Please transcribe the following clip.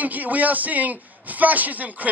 We are seeing fascism.